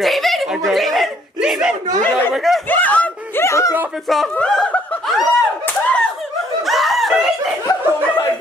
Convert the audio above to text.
David! David! David! We're good, we're good. Get it off! Get it off! It's off, it's off. Oh my